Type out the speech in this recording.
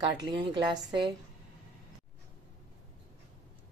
काट लिए हैं ग्लास से।